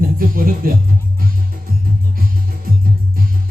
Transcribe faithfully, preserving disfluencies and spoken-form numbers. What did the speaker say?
त्यांचे परत द्या.